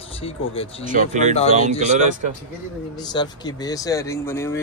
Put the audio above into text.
ठीक हो गया जी। Chocolate brown colour है इसका। ठीक है जी। सेल्फ की बेस है, रिंग बने हुए।